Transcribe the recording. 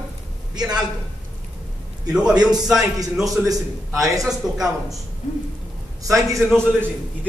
Bien alto. Y luego había un sign que dice "no soliciting". A esas tocábamos. Sign que dice "no soliciting". Y